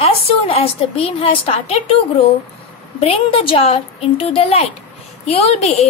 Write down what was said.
As soon as the bean has started to grow, bring the jar into the light. You will be